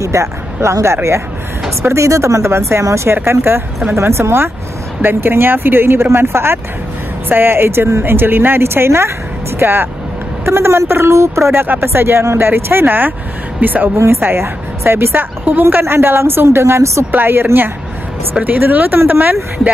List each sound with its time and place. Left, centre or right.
0.0 s speech: right
11.6 s speech: right
13.9 s speech: right
17.1 s speech: right